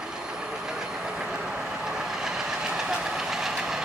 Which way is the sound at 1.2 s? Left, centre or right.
Right.